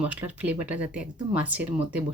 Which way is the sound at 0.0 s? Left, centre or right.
Centre.